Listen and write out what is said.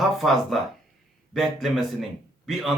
Fazla beklemesinin bir